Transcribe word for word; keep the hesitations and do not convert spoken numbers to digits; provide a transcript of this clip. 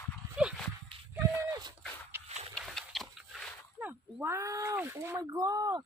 No, no, no. No. Wow, oh my god.